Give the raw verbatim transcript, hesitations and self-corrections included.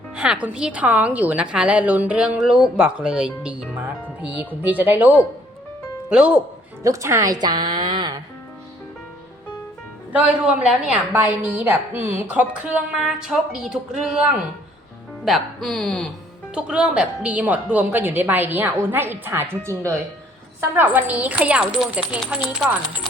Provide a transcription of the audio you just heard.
หากคุณพี่ท้องอยู่นะคะ และลุ้นเรื่องลูกบอกเลยดีมากคุณพี่ คุณพี่จะได้ลูก ลูก ลูกชายจ้า โดยรวมแล้วเนี่ย ใบนี้แบบ อืม ครบเครื่องมากโชคดีทุกเรื่อง แบบ อืม ทุกเรื่องแบบดีหมดรวมกันอยู่ในใบนี้อ่ะโอ้น่าอิจฉาจริง ๆ เลยสำหรับวันนี้เขย่าดวงแต่เพียงเท่านี้ก่อน